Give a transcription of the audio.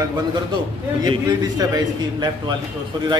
बंद कर दो। ये पूरी डिस्टर्ब है इसकी लेफ्ट वाली, तो सॉरी।